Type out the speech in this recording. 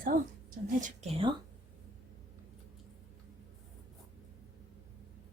좀 해줄게요.